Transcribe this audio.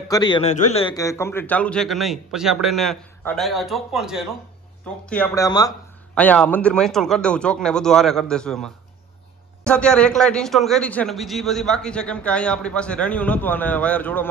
કરી અને જોઈ લઈએ કે કમ્પ્લીટ ચાલુ છે કે નહીં. પછી આપણે એને આ ચોક પણ છે, એનો ચોકથી આપણે આમાં અહીંયા મંદિરમાં ઇન્સ્ટોલ કરી દેવું, ચોકને બધું હારે કરી દઈશું એમાં. અત્યારે એક લાઇટ ઇન્સ્ટોલ કરી છે અને બીજી બધી બાકી છે, કેમ કે અહીંયા આપણી પાસે રેણિયું નહોતું અને વાયર જોડવા.